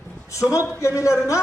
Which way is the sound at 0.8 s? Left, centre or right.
Left.